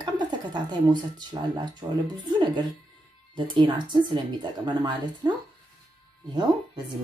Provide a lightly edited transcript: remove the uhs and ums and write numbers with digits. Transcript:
ቀን በተከታታይ መውሰድ ትችላላችሁ። ለብዙ ነገር ለጤናችን ስለሚጠቅመን ማለት ነው። ይኸው በዚህ።